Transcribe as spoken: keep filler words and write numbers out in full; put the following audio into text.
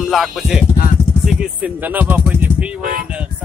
ꯂꯥꯛꯄꯁꯦ ꯁꯤꯒꯤ ꯆꯤꯟꯗꯅꯕ ꯑꯩꯈꯣꯏꯁꯦ ꯐ꯭ꯔꯤ ꯑꯣꯏꯅ।